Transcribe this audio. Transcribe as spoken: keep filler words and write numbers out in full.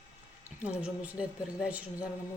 Але вже буду сидіти перед вечором, зараз на.